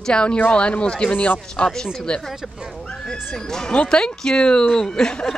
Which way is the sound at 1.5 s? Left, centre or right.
Centre.